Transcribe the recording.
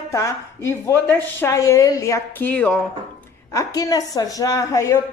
Tá? E vou deixar ele aqui, ó. Aqui nessa jarra eu